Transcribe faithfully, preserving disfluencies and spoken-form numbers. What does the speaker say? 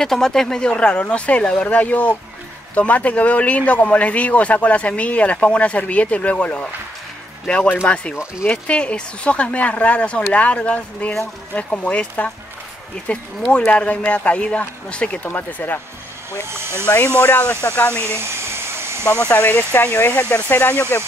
Este tomate es medio raro, no sé, la verdad yo tomate que veo lindo, como les digo, saco la semilla, les pongo una servilleta y luego lo, le hago almácigo. Y este, es, sus hojas medias raras, son largas, mira, no es como esta. Y esta es muy larga y media caída, no sé qué tomate será. El maíz morado está acá, miren. Vamos a ver este año, es el tercer año que